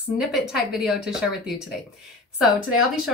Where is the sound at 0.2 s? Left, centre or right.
Centre.